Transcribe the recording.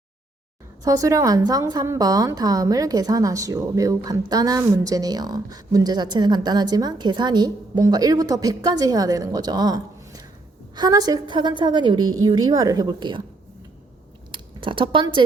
서술형 완성 3번 다음을 계산하시오. 매우 간단한 문제네요. 문제 자체는 간단하지만 계산이 뭔가 1부터 100까지 해야 되는 거죠. 하나씩 차근차근히 우리 유리화를 해볼게요. 자, 첫 번째.